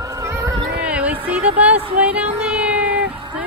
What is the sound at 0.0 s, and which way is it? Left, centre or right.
Cat, centre.